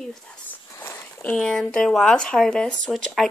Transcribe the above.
And they're Wild Harvest, which I